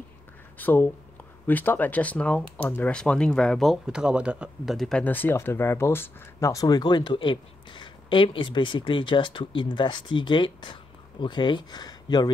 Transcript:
So we stop at just now on the responding variable. We talk about the dependency of the variables. Now, so we go into aim. Aim is basically just to investigate, okay, your